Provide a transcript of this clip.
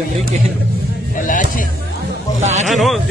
Enrique. La H. Ah, no.